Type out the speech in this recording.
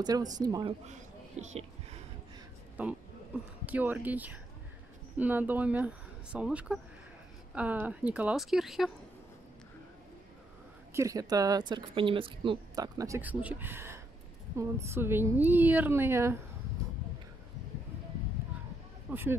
Теперь вот снимаю. Хе-хе. Там Георгий на доме. Солнышко. Николаускирхе. Кирхе — это церковь по-немецки. Ну, так, на всякий случай. Вот, сувенирные. В общем,